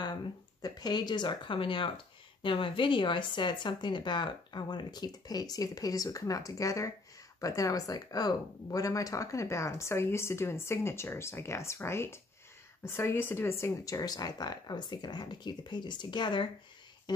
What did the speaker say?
The pages are coming out. Now in my video, I said something about I wanted to keep the page, see if the pages would come out together. But then I was like, oh, what am I talking about? I'm so used to doing signatures, I guess, right? I'm so used to doing signatures, I was thinking I had to keep the pages together. And